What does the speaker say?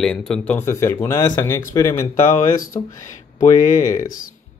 Lento. Entonces, si alguna vez han experimentado esto, pues.